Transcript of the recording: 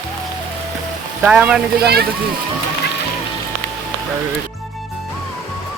তাই আমরা নিজে গান করতেছি।